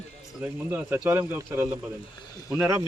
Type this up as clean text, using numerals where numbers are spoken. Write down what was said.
దానికి ముందు ఆ సచివాలయంకి ఒకసారి వెళ్దాం పదండి. ఉన్నారా?